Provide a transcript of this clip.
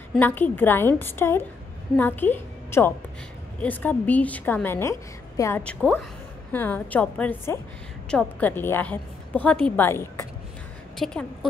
ना कि grind style, ना कि चॉप। इसका बीच का मैंने प्याज को चॉपर से चॉप कर लिया है, बहुत ही बारीक, ठीक है।